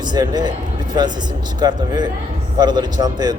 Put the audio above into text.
Üzerine lütfen sesini çıkartma ve paraları çantaya.